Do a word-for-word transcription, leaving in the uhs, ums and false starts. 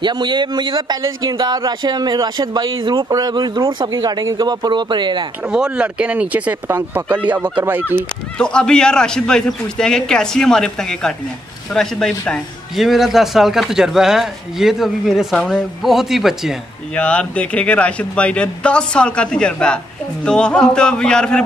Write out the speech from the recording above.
या मुझे मुझे तो पहले यकीन था राशिद राशिद भाई ज़रूर ज़रूर सबकी काटेंगे क्योंकि वो प्रो प्लेयर हैं। वो लड़के ने नीचे से पतंग पकड़ लिया बकर भाई की। तो अभी यार राशिद भाई से पूछते हैं कि कैसी हमारे पतंगे काटी हैं। तो राशिद भाई बताएं। ये मेरा दस साल का तजर्बा है, ये तो अभी मेरे सामने बहुत ही बच्चे हैं। यार देखें कि राशिद भाई ने दस साल का तजर्बा है, तो हम तो यार फिर।